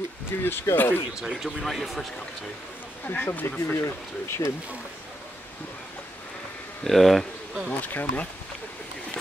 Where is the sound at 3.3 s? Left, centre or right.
Left.